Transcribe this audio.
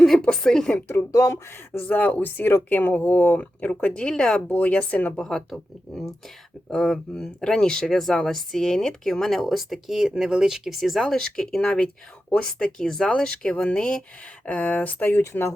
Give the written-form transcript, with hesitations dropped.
Непосильним трудом за усі роки мого рукоділля, бо я сильно багато раніше в'язала з цієї нитки. У мене ось такі невеличкі всі залишки, і навіть ось такі залишки, вони стають в нагоді.